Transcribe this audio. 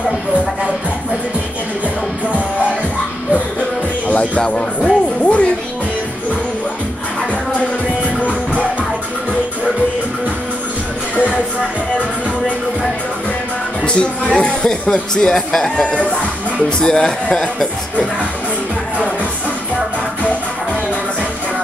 I like that one. Ooh, booty. Let me see. Let me see ass. Let me see ass.